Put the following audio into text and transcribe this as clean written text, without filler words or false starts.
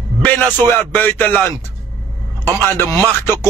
Binnen zowel buitenland. Om aan de macht te komen.